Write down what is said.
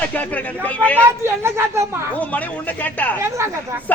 கேக்குறேன் அந்த கேள்வி? என்ன கேட்டாமா? உன் மனைவி உன்னை கேட்டா. எதுக்கா கேட்டா?